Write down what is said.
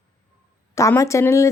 তো আমার চ্যানেলে।